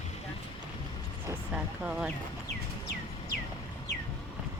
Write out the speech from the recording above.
สุดสาคร